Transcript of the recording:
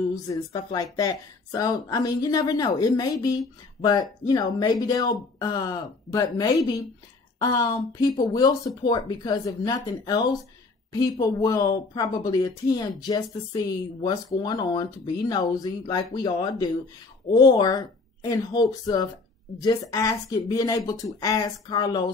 And stuff like that. So, I mean, you never know. It may be, but, you know, maybe they'll, but maybe people will support, because if nothing else, people will probably attend just to see what's going on, to be nosy like we all do, or in hopes of just asking, being able to ask Karlous